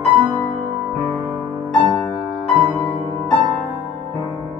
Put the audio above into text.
(no speech)